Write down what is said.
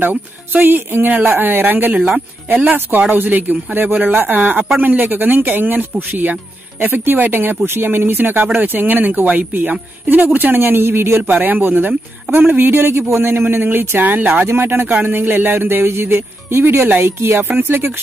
ഉണ്ടാവും. സോ ഈ ഇങ്ങനെയുള്ള എറാങ്കലിലുള്ള എല്ലാ സ്ക്വാഡ് ഹൗസിലേക്കും അതേപോലെയുള്ള അപ്പാർട്ട്മെന്റിലേക്കൊക്കെ നിങ്ങൾക്ക് എങ്ങനെ പുഷ് ചെയ്യാം, എഫക്റ്റീവായിട്ട് എങ്ങനെ പുഷ് ചെയ്യാം, എനിമീസിനൊക്കെ അവിടെ വെച്ച് എങ്ങനെ നിങ്ങൾക്ക് വൈപ്പ് ചെയ്യാം, ഇതിനെക്കുറിച്ചാണ് ഞാൻ ഈ വീഡിയോയിൽ പറയാൻ പോകുന്നത്. അപ്പോൾ നമ്മൾ വീഡിയോയിലേക്ക് പോകുന്നതിന് മുന്നേ നിങ്ങൾ ഈ ചാനൽ ആദ്യമായിട്ടാണ് കാണുന്നതെങ്കിൽ എല്ലാവരും ദയവ് ചെയ്ത് ഈ വീഡിയോ ലൈക്ക് ചെയ്യുക, ഫ്രണ്ട്സിലേക്കൊക്കെ.